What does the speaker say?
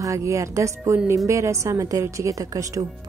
ಹಾಗೆ ಅರ್ಧ ಸ್ಪೂನ್ ನಿಂಬೆ ರಸ ಮತ್ತು ರುಚಿಗೆ ತಕ್ಕಷ್ಟು ಉಪ್ಪು.